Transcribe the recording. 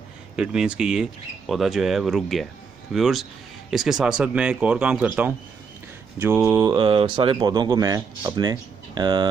It means कि ये पौधा जो है वो रुक गया है। व्यूअर्स, इसके साथ साथ मैं एक और काम करता हूँ, जो सारे पौधों को मैं अपने।